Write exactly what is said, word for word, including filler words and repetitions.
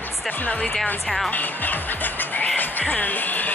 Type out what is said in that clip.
It's definitely downtown. And